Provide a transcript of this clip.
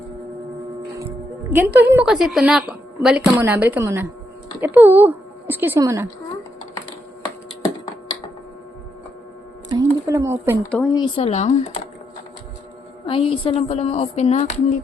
Gantuhin mo kasi ito, nak. Balik ka muna, balik ka muna. Ito, excuse me muna. Ay, hindi pala ma-open to. Yung isa lang. Ay, yung isa lang pala ma-open, nak. Hindi.